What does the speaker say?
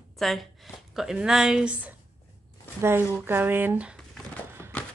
So got him those. They will go in.